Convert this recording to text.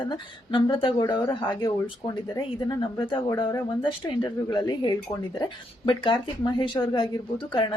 ನಮ್ರತಾ ಗೌಡ ಅವರು ಹಾಗೆ ಉಳಿಸ್ಕೊಂಡಿದ್ದಾರೆ. ಇದನ್ನ ನಮ್ರತಾ ಗೌಡ ಅವರ ಒಂದಷ್ಟು ಇಂಟರ್ವ್ಯೂಗಳಲ್ಲಿ ಹೇಳ್ಕೊಂಡಿದ್ದಾರೆ. ಬಟ್ ಕಾರ್ತಿಕ್ ಮಹೇಶ್ ಅವ್ರಿಗಾಗಿರ್ಬೋದು, ಕರ್ಣ.